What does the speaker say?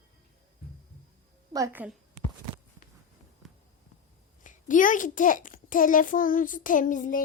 Bakın. Diyor ki telefonunuzu temizleyin.